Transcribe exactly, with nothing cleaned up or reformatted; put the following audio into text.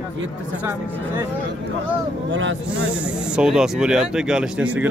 Savdosi bo'lyapti. Galishdan sigir.